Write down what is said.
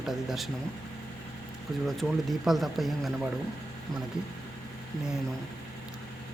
ఉంటుంది దర్శనము. కొంచెం చూడండి, దీపాలు తప్ప ఏం కనబడవు మనకి. నేను.